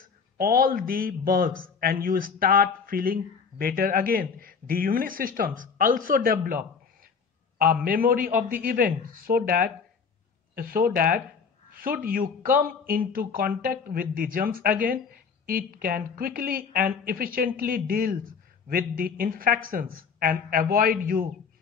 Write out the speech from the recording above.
All the bugs and you start feeling better again. The immune systems also develop a memory of the event so that should you come into contact with the germs again, it can quickly and efficiently deal with the infections and avoid you.